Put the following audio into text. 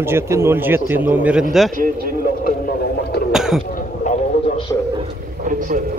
707 номеринде. Же жеңил автоунаага алмаштырылат. Абалы жакшы. Прицеп.